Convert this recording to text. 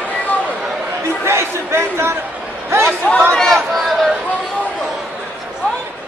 Be patient, Pantana. Patient, Pantana.